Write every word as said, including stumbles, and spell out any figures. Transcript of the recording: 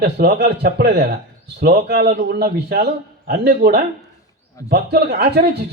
అంటే శ్లోకాలు చెప్పలేదు ఆయన. శ్లోకాలను ఉన్న విషయాలు అన్నీ కూడా భక్తులకు ఆచరించి.